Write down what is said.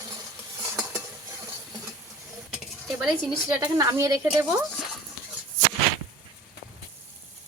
এবারে চিনি শিরাটাকে নামিয়ে রেখে দেবো।